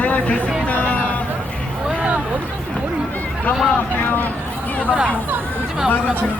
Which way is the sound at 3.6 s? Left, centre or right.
Left.